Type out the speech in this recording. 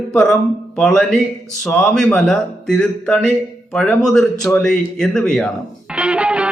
തിരുപ്പറം, പളനി, സ്വാമിമല, തിരുത്തണി, പഴമുതിർച്ചോലൈ എന്നിവയാണ്.